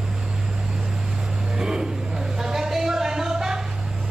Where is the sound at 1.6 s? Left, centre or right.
Centre.